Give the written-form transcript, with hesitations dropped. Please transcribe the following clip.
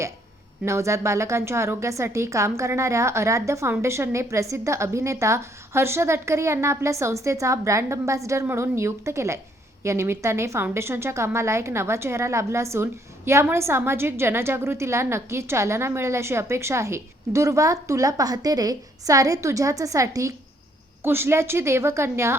नवजात बालकांच्या आरोग्यासाठी काम करणाऱ्या आराध्य फाउंडेशनने प्रसिद्ध अभिनेता हर्षद अटकरी यांना आपल्या संस्थेचा ब्रँड अम्बॅसडर म्हणून नियुक्त केलंय. या निमित्ताने फाउंडेशनच्या कामाला एक नवा चेहरा लाभला असून यामुळे सामाजिक जनजागृतीला नक्कीच चालना मिळेल अशी अपेक्षा आहे. दुर्वा तुला पाहते रे, सारे तुझ्याचसाठी, कुशल्याची देवकन्या.